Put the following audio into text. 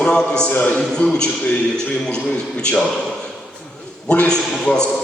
Братися і вилучити, якщо є можливість, печатку. Болєщук, будь ласка.